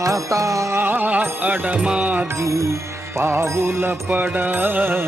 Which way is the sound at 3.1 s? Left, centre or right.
Right.